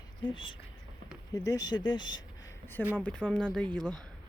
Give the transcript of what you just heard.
Ідеш, ідеш, ідеш. Все, мабуть, вам надоїло.